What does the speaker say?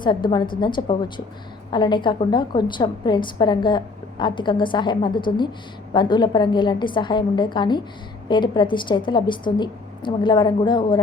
సర్దుమణుతుందని చెప్పవచ్చు. అలానే కాకుండా కొంచెం ఫ్రెండ్స్ పరంగా ఆర్థికంగా సహాయం అందుతుంది. బంధువుల పరంగా ఎలాంటి సహాయం ఉండదు, కానీ పేరు ప్రతిష్ట అయితే లభిస్తుంది. మంగళవారం కూడా.